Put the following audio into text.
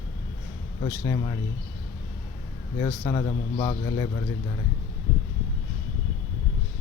ಯೋಚನೆ ಮಾಡಿ, ದೇವಸ್ಥಾನದ ಮುಂಭಾಗದಲ್ಲೇ ಬರೆದಿದ್ದಾರೆ.